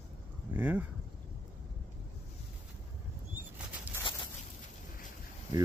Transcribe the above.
Yeah.